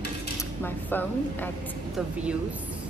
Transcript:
My phone at the views.